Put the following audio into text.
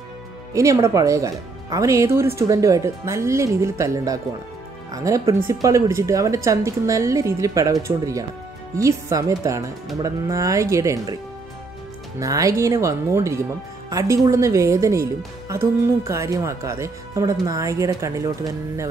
ഇനി നമ്മുടെ പഴയ കാലം. അവൻ ഏതോ ഒരു സ്റ്റുഡൻറ്റുമായിട്ട് നല്ല രീതിയിൽ തല്ലുണ്ടാക്കുവാണ്. അങ്ങനെ പ്രിൻസിപ്പാൾ പിടിച്ചിട്ട് അവന്റെ ചന്തിക്ക് നല്ല രീതിയിൽ പെടവെച്ചുകൊണ്ടിരിക്കുകയാണ്. ഈ സമയത്താണ് നമ്മുടെ നായികയുടെ എൻട്രി. നായികേനെ വന്നുകൊണ്ടിരിക്കുമ്പം അടികൊള്ളുന്ന വേദനയിലും അതൊന്നും കാര്യമാക്കാതെ നമ്മുടെ നായികയുടെ കണ്ണിലോട്ട് തന്നെ.